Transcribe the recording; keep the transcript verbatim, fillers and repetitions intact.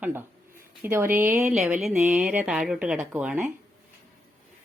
കണ്ടോ, ഇത് ഒരേ ലെവലിൽ നേരെ താഴോട്ട് കിടക്കുവാണേ.